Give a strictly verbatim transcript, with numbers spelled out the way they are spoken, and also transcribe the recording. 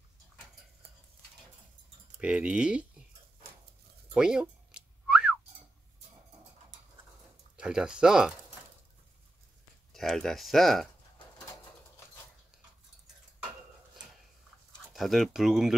베리, 보이요. 잘 잤어? 잘 잤어? 다들 불금들.